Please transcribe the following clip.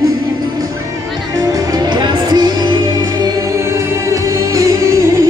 Kasih.